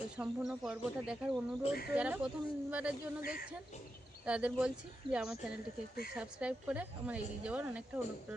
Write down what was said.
তো সম্পূর্ণ পর্বটা দেখার অনুরোধ। যারা প্রথমবারের জন্য দেখছেন তাদের বলছি যে আমার চ্যানেলটিকে একটু সাবস্ক্রাইব করে আমার এগিয়ে যাওয়ার অনেকটা অনুপ্রেরণা।